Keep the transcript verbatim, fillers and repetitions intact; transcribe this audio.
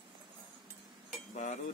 Baru.